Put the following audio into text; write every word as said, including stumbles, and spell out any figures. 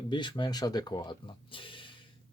Більш-менш адекватно.